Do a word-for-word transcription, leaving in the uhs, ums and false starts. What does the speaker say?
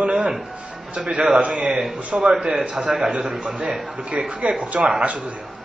이거는 어차피 제가 나중에 뭐 수업할 때 자세하게 알려드릴 건데 그렇게 크게 걱정을 안 하셔도 돼요.